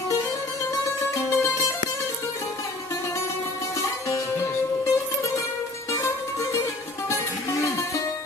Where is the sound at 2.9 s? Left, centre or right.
Left.